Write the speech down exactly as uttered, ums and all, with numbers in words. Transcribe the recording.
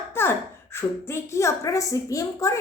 Doctor, সত্যি কি আপনারা সিপিএম করেন?